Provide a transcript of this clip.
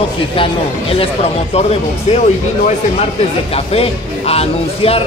Quijano. Él es promotor de boxeo y vino este martes de café a anunciar.